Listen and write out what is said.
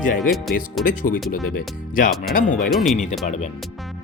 জায়গায় প্লেস করে ছবি তুলে দেবে, যা আপনারা মোবাইলেও নিয়ে নিতে পারবেন।